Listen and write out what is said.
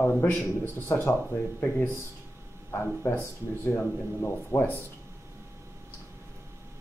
Our ambition is to set up the biggest and best museum in the Northwest.